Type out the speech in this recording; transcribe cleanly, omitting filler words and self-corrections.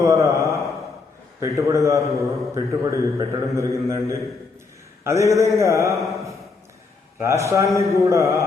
ద్వారా పెట్టుబడిదారులు పెట్టుబడి పెట్టడం జరిగిందండి. అదేవిధంగా రాష్ట్రానికి కూడా.